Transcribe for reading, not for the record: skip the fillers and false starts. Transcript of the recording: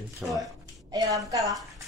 Coba. Ayo buka lah.